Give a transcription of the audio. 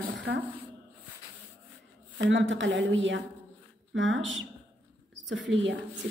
أخرى. المنطقة العلوية 12، السفلية.